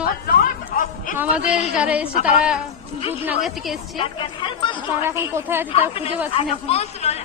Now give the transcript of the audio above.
আমাদের যারা এসেছে তারা দুধনাগের থেকে এসেছে, তারা এখন কোথায় আছে তারা খুঁজে পাচ্ছি না এখন।